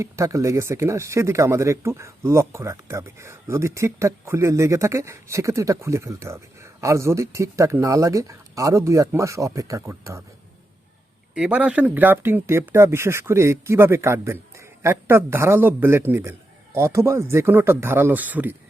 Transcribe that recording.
ঠিকঠাক লেগেছে কিনা সেদিকে আমাদের একটু লক্ষ্য রাখতে হবে। যদি ঠিকঠাক খুলে লেগে থাকে সেক্ষেত্রে এটা খুলে ফেলতে হবে, আর যদি ঠিকঠাক না লাগে আরও 2-1 মাস অপেক্ষা করতে হবে। এবার আসেন গ্রাফটিং টেপটা বিশেষ করে কিভাবে কাটবেন। একটা ধারালো ব্লেড নেবেন অথবা যে কোনো একটা ধারালো ছুরি।